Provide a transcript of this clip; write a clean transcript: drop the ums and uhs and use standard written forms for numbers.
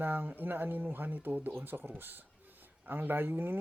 Ng inaaninuhan nito doon sa krus. Ang layunin.